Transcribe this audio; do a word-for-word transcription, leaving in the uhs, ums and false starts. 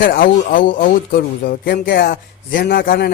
આવું આવું આવું જ કરવું જોઈએ, કેમ કે આ જેના કારણે.